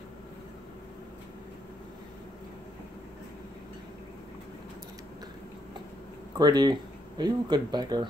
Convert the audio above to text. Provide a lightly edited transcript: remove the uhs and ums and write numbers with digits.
Grady, are you a good beggar?